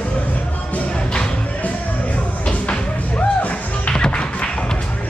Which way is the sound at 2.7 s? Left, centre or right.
Left.